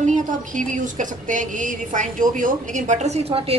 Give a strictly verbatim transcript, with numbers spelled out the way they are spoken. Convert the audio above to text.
नहीं है तो आप घी भी यूज़ कर सकते हैं, घी रिफाइंड जो भी हो, लेकिन बटर से थोड़ा टेस्ट।